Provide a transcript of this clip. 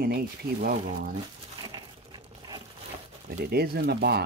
An HP logo on it, but it is in the box.